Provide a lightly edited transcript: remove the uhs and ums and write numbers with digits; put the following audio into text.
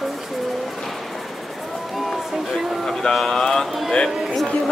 네, 감사합니다. 네.